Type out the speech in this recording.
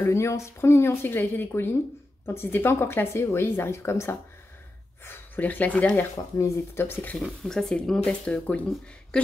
Le premier nuancier que j'avais fait des Colline, quand ils n'étaient pas encore classés, vous voyez, ils arrivent comme ça. Faut les reclasser derrière, quoi. Mais ils étaient top, ces crayons. Donc ça, c'est mon test Colline que